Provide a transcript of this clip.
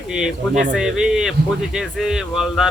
పూజ చేసి వాళ్ళ.